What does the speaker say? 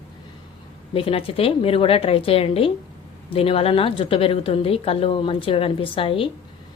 మీకు నచ్చితే మీరు కూడా ట్రై చేయండి. దీని వలన జుట్టు పెరుగుతుంది, కళ్ళు మంచిగా కనిపిస్తాయి.